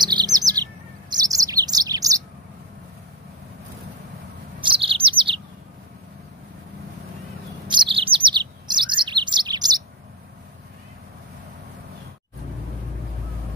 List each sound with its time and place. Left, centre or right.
0.0 s bird: centre
4.6 s chirp: right
7.6 s bird: centre